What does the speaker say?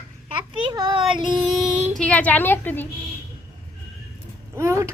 Happy Holi. ঠিক আছে, আমি একটু দিই। মুট।